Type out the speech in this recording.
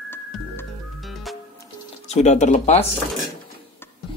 Sudah terlepas.